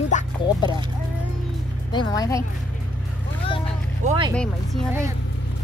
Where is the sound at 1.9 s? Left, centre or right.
Centre.